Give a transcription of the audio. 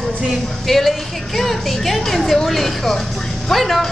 Sí. Que yo le dije, quédate, quédate en Seúl. Y dijo, bueno.